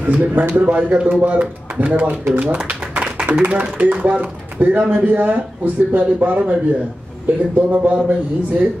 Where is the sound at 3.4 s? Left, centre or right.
Right.